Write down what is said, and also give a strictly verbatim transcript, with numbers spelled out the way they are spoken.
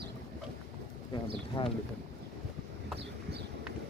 เนี่ยเป็นท่าเรือ